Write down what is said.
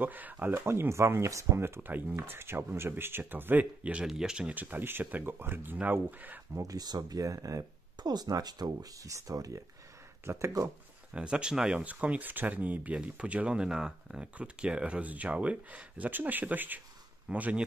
Ale o nim wam nie wspomnę tutaj nic. Chciałbym, żebyście to wy, jeżeli jeszcze nie czytaliście tego oryginału, mogli sobie poznać tą historię. Dlatego zaczynając, komiks w czerni i bieli, podzielony na krótkie rozdziały, zaczyna się dość może nie